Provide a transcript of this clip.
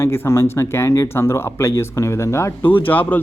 సంబంధించిన క్యాండిడేట్స్ అందరూ అప్లై చేసుకునే విధంగా 2 జాబ్ రోల్స్.